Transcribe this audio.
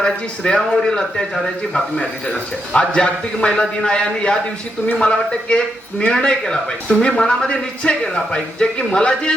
स्त्रियांवरील अत्याचाराची बातमी आली असेल. आज जागतिक महिला दिन आहे आणि या दिवशी तुम्ही मला वाटतं की एक निर्णय केला पाहिजे, तुम्ही मनामध्ये निश्चय केला पाहिजे की मला जे